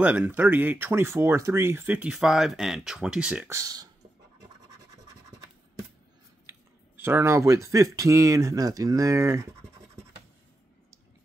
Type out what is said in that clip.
11, 38, 24, 3, 55, and 26. Starting off with 15, nothing there.